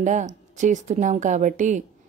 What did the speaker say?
చేస్తున్నాం కాబట్టి.